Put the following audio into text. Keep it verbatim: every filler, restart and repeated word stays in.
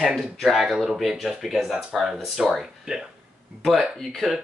Tend to drag a little bit just because that's part of the story. Yeah. But you could have